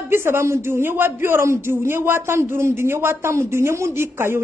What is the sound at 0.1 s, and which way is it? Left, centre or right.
A man's voice, right.